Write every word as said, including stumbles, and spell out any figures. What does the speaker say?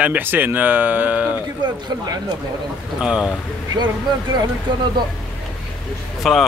عمي حسين آه كيف دخل عنابه؟ آه. شارلمان راح لكندا.